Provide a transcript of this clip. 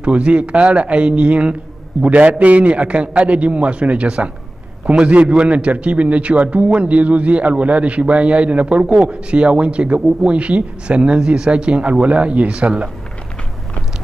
To zai ƙara ainihin guda ɗaya ne akan adadin masu najasan, kuma zai bi wannan tartibin na cewa duk wanda ya zo zai alwala da shi, bayan ya yi da na farko sai ya wanke gaɓuɓuwan shi, sannan zai sake yin alwala ya yi sallah.